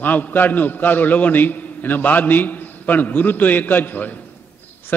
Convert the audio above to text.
આ ઉપકારનો ઉપકાર ઓલવવો નહીં, એનો બાદ નહીં, પણ ગુરુ તો એક જ હોય.